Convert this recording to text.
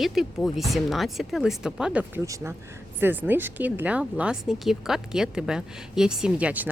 По 18 листопада включно. Це знижки для власників картки АТБ. Я всім вдячна.